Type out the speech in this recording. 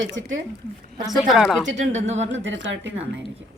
വെച്ചിട്ട് കുറച്ച് തണുപ്പിച്ചിട്ടുണ്ടെന്ന് പറഞ്ഞ് ഇതിനെക്കാട്ടി നന്നായിരിക്കും.